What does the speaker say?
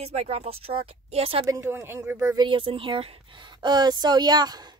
Here's my grandpa's truck. Yes, I've been doing Angry Bird videos in here. So yeah.